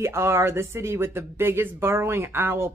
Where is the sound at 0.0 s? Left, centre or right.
Right.